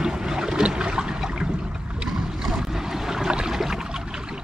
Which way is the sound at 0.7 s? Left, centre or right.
Right.